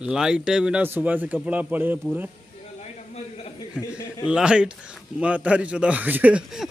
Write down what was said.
लाइटें बिना सुबह से कपड़ा पड़े हैं पूरे। लाइट मातारी चुदा हो गया।